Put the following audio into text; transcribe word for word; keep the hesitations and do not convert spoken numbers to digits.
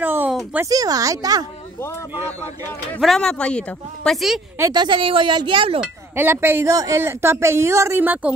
Pues sí, va, ahí está. Broma, pollito. Pues sí, entonces digo yo al diablo, el apellido, el, tu apellido rima con